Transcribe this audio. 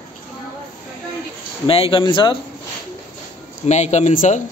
May I come in, sir? May I come in, sir?